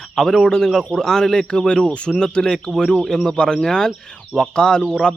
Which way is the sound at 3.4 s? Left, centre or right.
Left.